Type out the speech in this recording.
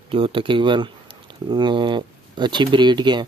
जो तकरीबन अच्छी ब्रीड के हैं।